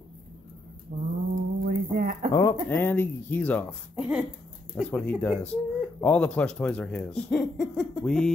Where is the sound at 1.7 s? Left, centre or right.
Right.